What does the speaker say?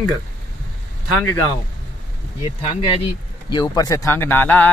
थंग गांव, ये थंग है जी, ये ऊपर से थंग नाला आ